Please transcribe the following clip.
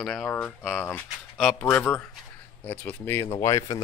An hour upriver. That's with me and the wife in